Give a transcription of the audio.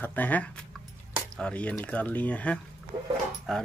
खाते हैं। और ये निकाल लिए हैं। और।